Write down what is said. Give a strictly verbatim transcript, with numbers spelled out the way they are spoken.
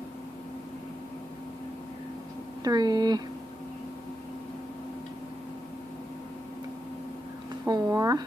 three, four.